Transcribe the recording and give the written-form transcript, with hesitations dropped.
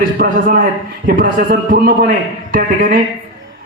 प्रशासन आहेत, हे प्रशासन पूर्णपणे त्या ठिकाणी.